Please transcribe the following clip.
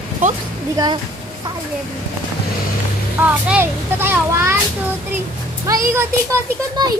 Oops, di ka sali. Okay, ito tayo. 1, 2, 3. May ikot, ikot, ikot, May.